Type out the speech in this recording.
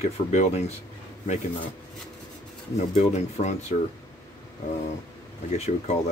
It for buildings, making the, you know, building fronts, or I guess you would call